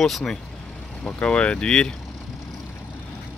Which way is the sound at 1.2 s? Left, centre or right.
Left.